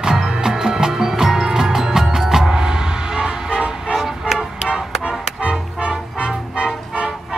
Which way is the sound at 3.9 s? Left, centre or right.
Centre.